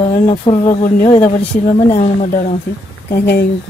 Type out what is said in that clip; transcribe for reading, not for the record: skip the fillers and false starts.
फुर्र गुड्ने हो, यतापट्टि सिटमा पनि आउन म डराउँथेँ। कहीँ कहीँ।